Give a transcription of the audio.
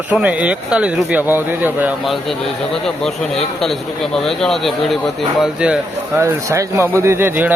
241 રૂપિયા ભાવ થયો છે ભાઈ આ માલ છે, જોઈ શકો છો. 241 રૂપિયામાં વેચાણો છે. પીળી પત્તી માલ છે. હાલ સાઇઝમાં બધું છે ઝીણા.